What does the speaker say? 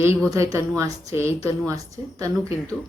এই বোধহয় তনু আসছে, এই তনু আসছে। তনু কিন্তু